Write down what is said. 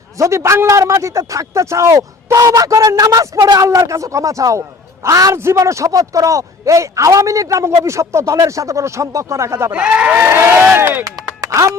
যদি বাংলার মাটিতে থাকতে চাও, তওবা করে নামাজ পড়ে আল্লাহর কাছে ক্ষমা চাও, আর জীবনে শপথ করো এই আওয়ামী লীগ নামক অভিশপ্ত দলের সাথে কোনো সম্পর্ক রাখা যাবে না।